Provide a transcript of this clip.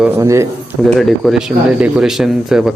म्हणजे उद्याचं डेकोरेशन, म्हणजे डेकोरेशनचं.